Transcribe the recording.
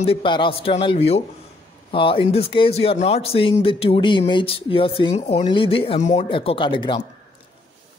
The parasternal view. In this case, you are not seeing the 2D image, you are seeing only the M-mode echocardiogram.